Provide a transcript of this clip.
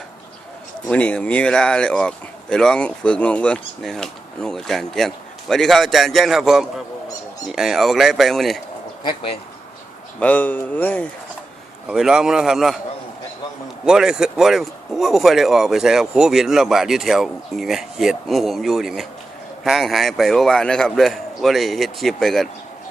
วันนี้ก็มีเวลาเลยออกไปลองฝึกนกเบิ้งนะครับนกอาจารย์แจ้นสวัสดีครับอาจารย์แจ้นครับผม นี่เอาบักไรไปมื้อนี้ แพ็คไป เบ้ยเอาไปลองมั้งเนาะครับเนาะ บ่ค่อยได้ออกไปใส่ครับโควิดมันระบาดอยู่แถวนี่ไหมเขตหมู่ผมอยู่นี่ไหม ห่างหายไปว่าว่านะครับเด้อบ่ได้เฮ็ดคลิปไปกัน